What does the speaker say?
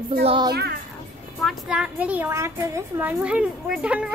Vlog. So, yeah. Watch that video after this one when we're done.